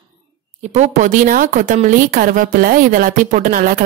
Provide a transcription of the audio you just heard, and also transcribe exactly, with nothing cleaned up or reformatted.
இப்போது புதினா, கொத்தமல்லி, கருவேப்பிலை இது எல்லாத்தையும் போட்டு நல்லா